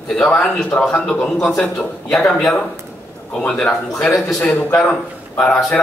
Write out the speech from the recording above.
Que llevaba años trabajando con un concepto y ha cambiado, como el de las mujeres que se educaron para ser